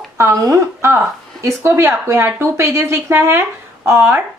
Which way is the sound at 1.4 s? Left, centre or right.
Right.